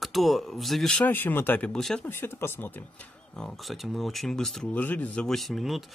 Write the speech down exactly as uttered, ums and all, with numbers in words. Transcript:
Кто в завершающем этапе был. Сейчас мы все это посмотрим. Кстати, мы очень быстро уложились, за восемь минут.